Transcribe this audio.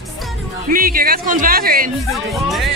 Miek, je gaat gewoon het water in.